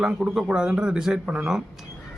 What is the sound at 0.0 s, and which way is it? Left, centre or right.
A man's voice, centre.